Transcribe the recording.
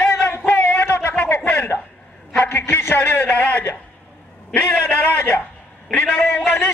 Aidha mkoa wote utakakokwenda, hakikisha lile daraja linalounganisha.